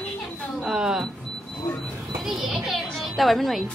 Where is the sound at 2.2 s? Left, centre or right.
Centre.